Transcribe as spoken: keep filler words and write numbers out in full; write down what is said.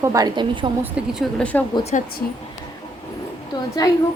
বাড়িতে আমি সমস্ত কিছু এগুলো সব গোছাচ্ছি। তো যাই হোক।